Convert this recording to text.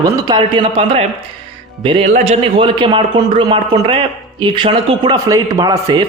ಒಂದು ಕ್ಲಾರಿಟಿ ಏನಪ್ಪಾ ಅಂದ್ರೆ, ಬೇರೆ ಎಲ್ಲ ಜರ್ನಿಗೆ ಹೋಲಿಕೆ ಮಾಡ್ಕೊಂಡ್ರೆ ಈ ಕ್ಷಣಕ್ಕೂ ಕೂಡ ಫ್ಲೈಟ್ ಬಹಳ ಸೇಫ್.